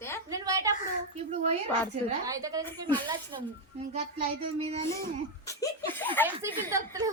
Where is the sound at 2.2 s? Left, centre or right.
Centre.